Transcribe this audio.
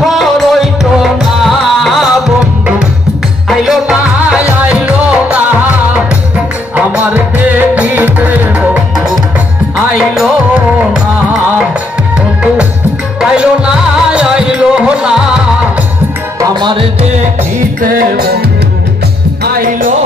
রইত না বন্ধু আইলো না আইলো না, আমার দেখিতে বন্ধু আইলো না, বন্ধু আইলো না আইলো না, আমার দেখিতে বন্ধু আইলো।